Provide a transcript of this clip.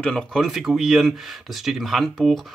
Noch konfigurieren. Das steht im Handbuch.